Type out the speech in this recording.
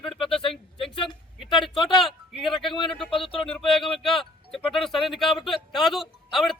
పెద్ద జంక్షన్ ఇట్లాంటి చోట ఈ రకమైనటువంటి పద్ధతిలో నిరుపయోగంగా పెట్టడం సరైనది కాబట్టి కాదు. కాబట్టి.